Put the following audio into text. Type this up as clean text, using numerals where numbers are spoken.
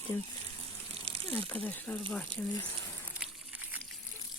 Arkadaşlar bahçemiz.